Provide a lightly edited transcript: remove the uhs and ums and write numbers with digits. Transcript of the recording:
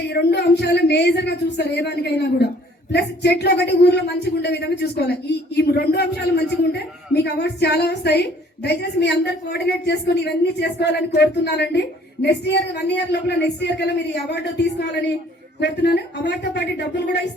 ఈ రెండు అంశాలు మేజర్ గా చూస్తారు ఏ దానికైనా కూడా. ప్లస్ చెట్లు ఒకటి ఊర్లో మంచిగా ఉండే విధంగా చూసుకోవాలి. ఈ రెండు అంశాలు మంచిగా ఉంటే మీకు అవార్డ్స్ చాలా వస్తాయి. దయచేసి మీ అందరు కోఆర్డినేట్ చేసుకుని ఇవన్నీ చేసుకోవాలని కోరుతున్నానండి. Next year, 1 year లోపల నెక్స్ట్ ఇయర్ కల్లా మీరు ఈ అవార్డు తీసుకోవాలని కోరుతున్నాను. అవార్డుతో పాటు డబ్బులు కూడా.